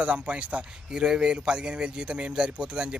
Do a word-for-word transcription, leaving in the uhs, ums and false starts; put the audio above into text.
సంపాదిస్తా, ఇరవై వేలు పదిహేను వేలు జీతం ఏం సరిపోతుంది అని చెప్పి.